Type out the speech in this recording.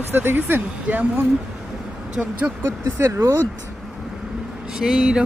অবস্থা দেখেছেন, যেমন ঝকঝক করতেছে রোদ, সেই।